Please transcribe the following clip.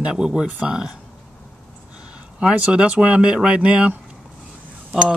That would work fine. Alright, so that's where I'm at right now.